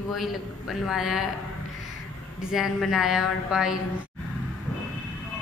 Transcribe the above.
वही बनवाया, डिज़ाइन बनाया और बाहर।